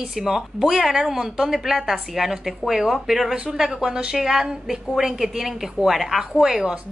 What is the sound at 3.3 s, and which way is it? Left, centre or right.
A woman's voice, centre.